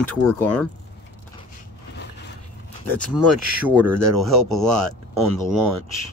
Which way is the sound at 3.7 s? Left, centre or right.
Centre.